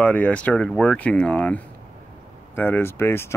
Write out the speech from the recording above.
Body I started working on that is based